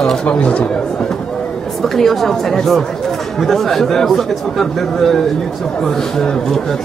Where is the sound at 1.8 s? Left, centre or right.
Centre.